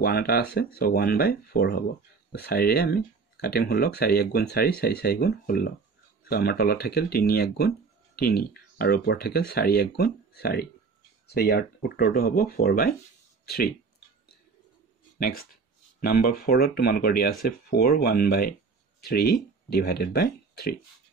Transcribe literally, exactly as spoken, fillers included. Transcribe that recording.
One এটা আছে চ' ওৱান বাই ফ'ৰ হ'ব। চাৰিৰে আমি কাটিম ষোল্লক, চাৰি এক গুণ চাৰি, চাৰি চাৰি গুণ ষোল্ল। চ' আমাৰ তলত থাকিল তিনি এক গুণ তিনি আৰু ওপৰত থাকিল চাৰি এক গুণ চাৰি। চ' ইয়াৰ উত্তৰটো হ'ব four by three. Next number ফ'ৰত তোমালোকৰ দিয়া আছে four one by three divided by three.